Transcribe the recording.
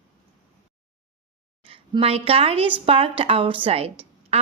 My car is parked outside.